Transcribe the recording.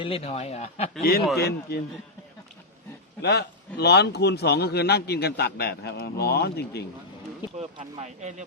เล่นหอยอ่ะ กินกินกิน และร้อนคูณสองก็คือนั่งกินกันตากแดดครับ ร้อนจริง เบอร์พันธุ์ใหม่เอ้ยเรียก